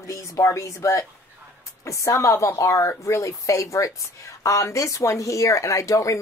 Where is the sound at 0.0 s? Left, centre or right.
Left.